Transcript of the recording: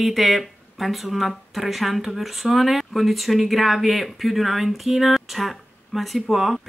Penso una 300 persone, condizioni gravi più di una ventina, cioè, ma si può?